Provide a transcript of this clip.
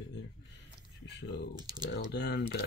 There. So put the L down, got.